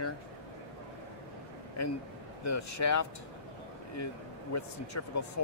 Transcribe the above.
And the shaft is with centrifugal